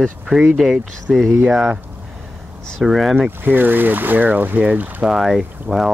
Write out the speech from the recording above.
This predates the ceramic period arrowheads by, well,